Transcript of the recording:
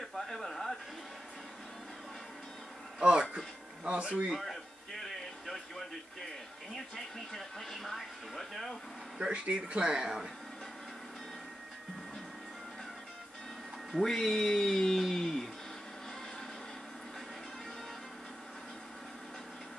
If I ever had. Oh, sweet. Part of get in, don't you understand? Can you take me to the Quickie Mart? The what now? Krusty the Clown. Whee!